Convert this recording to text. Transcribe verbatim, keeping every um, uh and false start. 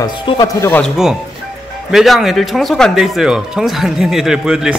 수도가 터져가지고 매장 애들 청소가 안 돼 있어요. 청소 안 된 애들 보여드리겠습니다.